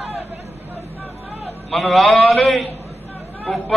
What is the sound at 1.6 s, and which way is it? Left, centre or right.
A man's voice, centre.